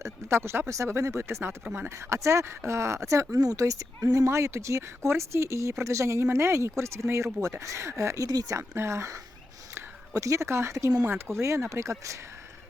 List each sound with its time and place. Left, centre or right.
0.0 s speech: right
0.7 s speech: right
2.0 s speech: right
3.3 s speech: right
8.7 s speech: right